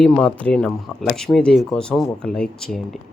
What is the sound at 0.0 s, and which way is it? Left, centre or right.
Speech, centre.